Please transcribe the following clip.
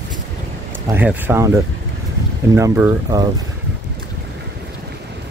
I have found a number of